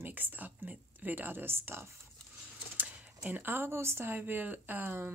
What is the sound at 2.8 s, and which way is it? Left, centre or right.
Speech, right.